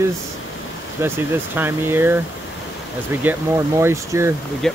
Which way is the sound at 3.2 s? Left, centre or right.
Centre.